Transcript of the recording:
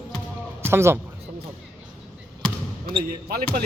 3-3. 3-3. 근데 얘 빨리빨리.